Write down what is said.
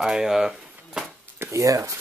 Yeah.